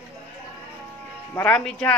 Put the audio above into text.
Marami dyan.